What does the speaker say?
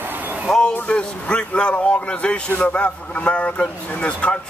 Oldest Greek letter organization of African Americans in this country.